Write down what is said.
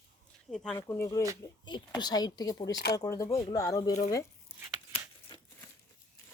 এই থানকুনিগুলো একটু সাইড থেকে পরিষ্কার করে দেবো, এগুলো আরও বেরোবে।